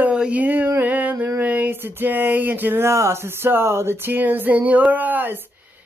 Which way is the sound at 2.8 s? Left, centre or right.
Right.